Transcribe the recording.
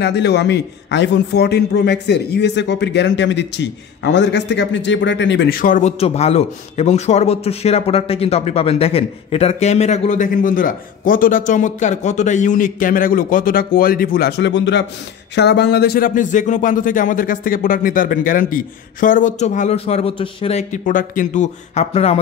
না দিলেও আমি আইফোন 14 প্রো ম্যাক্সের ইউএসএ কপির গ্যারান্টি আমি দিচ্ছি। আমাদের কাছ থেকে আপনি যে প্রোডাক্টটা নেবেন সর্বোচ্চ ভালো এবং সর্বোচ্চ সেরা প্রোডাক্টটা কিন্তু আপনি পাবেন। দেখেন এটার ক্যামেরাগুলো দেখেন বন্ধুরা, কতটা চমৎকার, কতটা ইউনিক, ক্যামেরাগুলো কতটা কোয়ালিটিফুল। আসলে বন্ধুরা সারা বাংলাদেশের আপনি যে কোনো প্রান্ত থেকে আমাদের কাছ থেকে প্রোডাক্ট নিতে পারবেন, গ্যারান্টি। সর্বোচ্চ ভালো, সর্বোচ্চ সেরা একটি প্রোডাক্ট কিন্তু আপনারা আমাদের।